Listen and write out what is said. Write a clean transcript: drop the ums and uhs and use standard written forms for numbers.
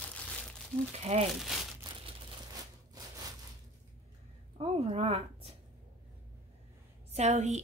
Okay. All right. So he